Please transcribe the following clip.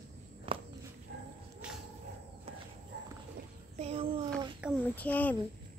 Peo kơm chem.